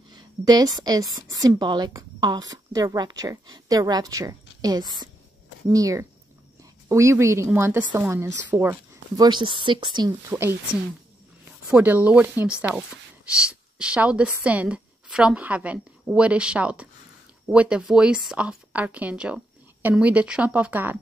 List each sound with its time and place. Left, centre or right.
0.1 s a woman's voice: centre
10.3 s speech: centre